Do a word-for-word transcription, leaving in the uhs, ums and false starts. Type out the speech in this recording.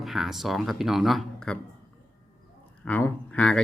หาสองครับพี่น้องเนาะครับ เอาหาก็